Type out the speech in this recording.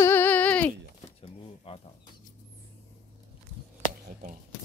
全部压倒，台灯。